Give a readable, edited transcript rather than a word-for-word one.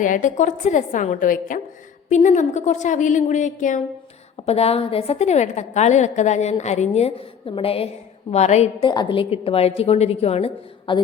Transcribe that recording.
ആയിട്ട് കുറച്ച് രസം അങ്ങോട്ട് വെക്കാം. പിന്നെ നമുക്ക് കുറച്ച് അവിയലും കൂടി വെക്കാം. അപ്പോൾ ദാ രസത്തിന് വേണ്ട തക്കാളികളൊക്കെ ദാ ഞാൻ അരിഞ്ഞ് നമ്മുടെ വറയിട്ട് അതിലേക്ക് ഇട്ട് വഴറ്റിക്കൊണ്ടിരിക്കുവാണ്. അത്.